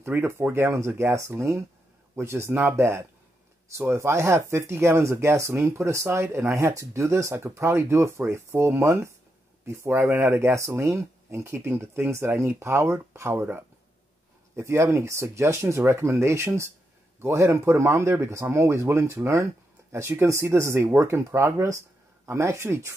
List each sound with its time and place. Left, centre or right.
0.0 s speech: right
14.5 s speech: right